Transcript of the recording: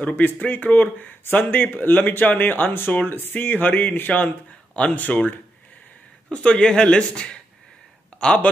₹3 crore. Sandeep Lamichhane unsold. C Hari Nishant unsold. दोस्तों ये है लिस्ट। आप।